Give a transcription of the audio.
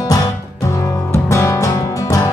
(no speech)